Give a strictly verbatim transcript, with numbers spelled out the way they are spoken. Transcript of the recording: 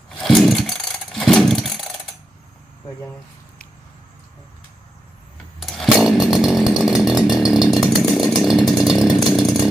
เปิดยังไง